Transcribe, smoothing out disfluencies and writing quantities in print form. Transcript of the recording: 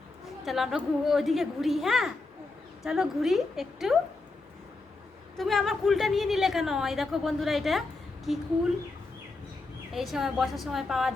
চলো আমরা ওইদিকে ঘুরি। হ্যাঁ চলো ঘুরি একটু। তুমি আমার কুলটা নিয়ে নিলে কেন? এই দেখো বন্ধুরা, এটা কি কুল, এই সময় বর্ষার সময় পাওয়া।